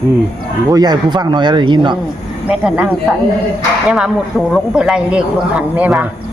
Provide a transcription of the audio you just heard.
โอ้ย ยายผู้ฟังเนาะ ยายได้ยินเนาะ แม่ก็นั่งฟัง แม่ว่าหมู่ตู่ลงไปไล่เลขลงหันแม่ว่า